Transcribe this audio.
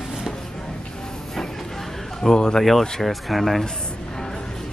Oh, that yellow chair is kind of nice.